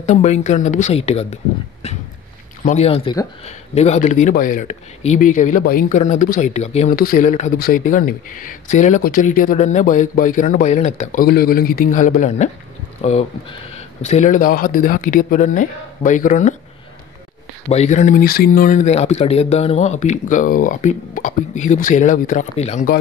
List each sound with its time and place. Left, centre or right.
0.0 s speech: left
17.6 s speech: left